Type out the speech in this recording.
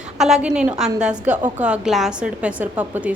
అలాగే నేను అందాజుగా ఒక గ్లాసుడు పెసరపప్పు.